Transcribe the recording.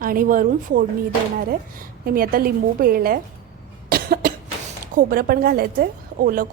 आणि वरून फोडणी देणार आहे. हे मी आता लिंबू पिळलं आहे, खोबरं पण घालायचं आहे, ओलं.